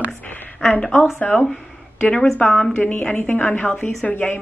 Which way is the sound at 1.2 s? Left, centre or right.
Left.